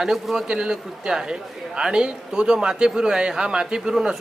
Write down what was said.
जाणीवपूर्वक केलेलं कृत्य आहे आणि तो जो माथेफिरू आहे हा माथेफिरू नसून.